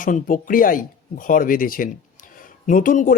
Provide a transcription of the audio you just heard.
প্রক্রিয়ায় ঘর বেঁধেছেন। নতুন করে।